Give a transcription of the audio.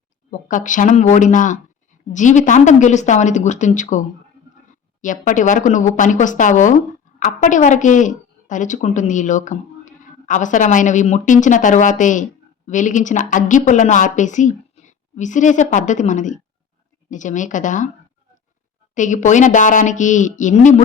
ఒక్క క్షణం ఓడినా జీవితాంతం గెలుస్తావనేది గుర్తుంచుకో. ఎప్పటి వరకు నువ్వు పనికొస్తావో అప్పటి వరకే తలుచుకుంటుంది ఈ లోకం. అవసరమైనవి ముట్టించిన తరువాతే వెలిగించిన అగ్గిపుల్లను ఆర్పేసి విసిరేసే పద్ధతి మనది. నిజమే కదా? తెగిపోయిన దారానికి ఎన్ని